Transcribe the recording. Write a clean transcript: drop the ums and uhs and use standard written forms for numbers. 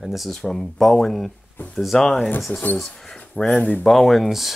And this is from Bowen Designs. This was Randy Bowen's.